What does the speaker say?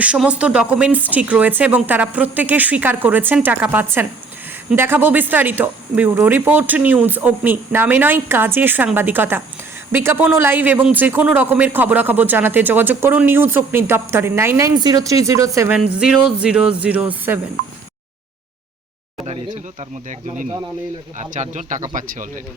সমস্ত ডকুমেন্টস ঠিক রয়েছে এবং তারা প্রত্যেকে স্বীকার করেছেন টাকা পাচ্ছেন। দেখাবো বিস্তারিত। Bureau report, news অগ্নি। নামে নয়, কাজে সাংবাদিকতা। বিজ্ঞাপন ও লাইভ এবং যে কোনো রকমের খবরাখবর জানাতে যোগাযোগ করুন নিউজ অগ্নি দপ্তরে 9903070007। দাঁড়িয়েছিল, তার মধ্যে একজনই নেই আর চারজন টাকা পাচ্ছে অলরেডি।